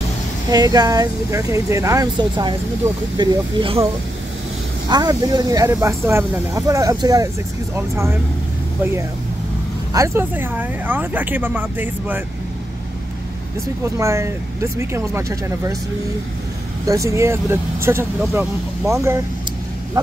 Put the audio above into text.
Hey guys, it's your girl KJ, and I am so tired. So I'm gonna do a quick video for y'all. I have videos I need to edit, but I still haven't done that. I feel like I'm telling y'all this excuse all the time, but yeah. I just want to say hi. I don't know if y'all care about my updates, but this weekend was my church anniversary, 13 years, but the church has been open up longer. Not